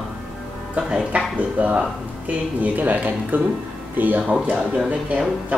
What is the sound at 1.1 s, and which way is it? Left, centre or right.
Speech, right.